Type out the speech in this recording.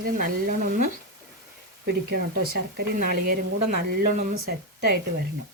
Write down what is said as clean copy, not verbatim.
ഇത് നല്ലോണം ഒന്ന് പിടിക്കണം കേട്ടോ. ശർക്കരയും നാളികേരം കൂടെ നല്ലോണം ഒന്ന് സെറ്റായിട്ട് വരണം.